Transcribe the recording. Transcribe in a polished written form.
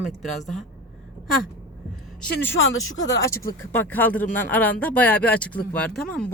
Et biraz daha. Heh. Şimdi şu anda şu kadar açıklık, bak kaldırımdan aranda bayağı bir açıklık var, tamam mı?